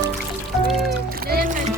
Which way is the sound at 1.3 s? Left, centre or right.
Right.